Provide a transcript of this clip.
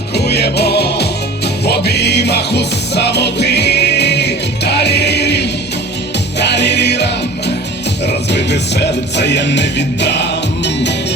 Куємо в обіймах у самоти. Тарірім, тарірірам, розбите серце я не віддам.